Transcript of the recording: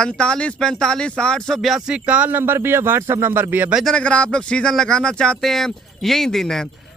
45 45 882 call number भी है, WhatsApp number भी है। भाईजान अगर आप लोग सीज़न लगाना चाहते हैं यही दिन है।